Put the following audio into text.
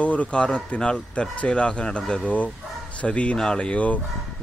ஒரு காரணத்தினால் தற்செயலாக நடந்ததோ சதியினாலேயோ.